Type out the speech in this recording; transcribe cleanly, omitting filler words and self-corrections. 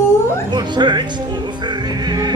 Und schenkst du Frieden.